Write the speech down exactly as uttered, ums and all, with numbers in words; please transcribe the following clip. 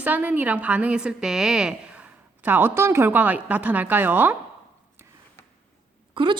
산은이랑 반응했을 때, 자, 어떤 결과가 나타날까요? 그렇죠.